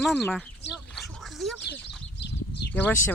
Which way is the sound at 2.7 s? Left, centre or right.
Centre.